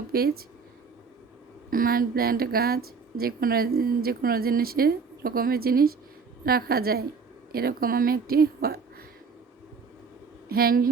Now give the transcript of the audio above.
Page, money plant গাছ, যে কোনো জিনিসের রকমের জিনিস রাখা যায়। এরকম আমি একটি হ্যাঙ্গিং।